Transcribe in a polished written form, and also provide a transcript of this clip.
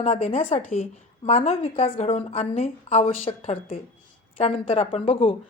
देण्यासाठी मानव विकास घडवून आणणे आवश्यक ठरते. त्यानंतर आपण बघू.